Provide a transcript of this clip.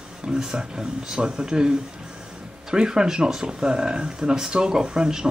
in a second. So if I do 3 French knots up there, then I've still got a French knot.